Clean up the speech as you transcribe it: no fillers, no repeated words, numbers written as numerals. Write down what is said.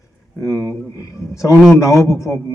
Savanur Nawab.